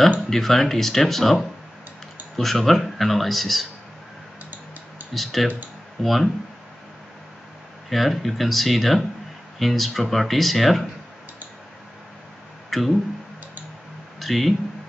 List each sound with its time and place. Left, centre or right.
0.3 s speech: centre
5.1 s speech: centre
7.9 s speech: centre
12.6 s a sound: centre
14.2 s speech: centre